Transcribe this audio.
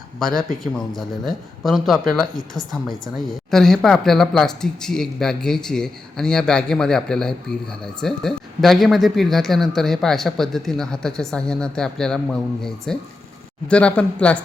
बऱ्यापैकी मळून झालेलं आहे, परंतु आपल्याला इथंच थांबायचं नाही आहे. तर हे पहा, आपल्याला प्लास्टिकची एक बॅग घ्यायची आहे आणि या बॅगेमध्ये आपल्याला हे पीठ घालायचं आहे. बॅगेमध्ये पीठ घातल्यानंतर हे पहा, अशा पद्धतीनं हाताच्या साह्यानं ते आपल्याला मळून घ्यायचं आहे. जर आपण प्लास्टिक